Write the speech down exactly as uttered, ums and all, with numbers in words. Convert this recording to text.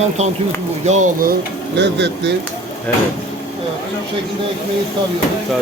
Tantunisi bu. Yağlı, lezzetli. Evet. Evet, bu şekilde ekmeği sarıyoruz.